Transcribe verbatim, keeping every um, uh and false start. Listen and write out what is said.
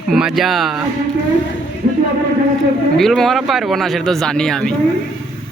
মজা। বিল মারা পারবো না, সেটা তো জানি আমি।